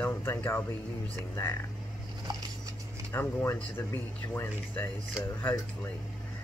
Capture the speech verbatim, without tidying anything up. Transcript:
Don't think I'll be using that. I'm going to the beach Wednesday, so hopefully.